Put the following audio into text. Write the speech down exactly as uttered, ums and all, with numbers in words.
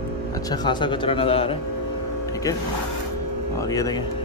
अच्छा खासा कचरा नज़र आ रहा है, ठीक है। और ये देखें।